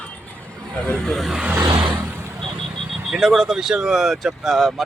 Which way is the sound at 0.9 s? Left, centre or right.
Centre.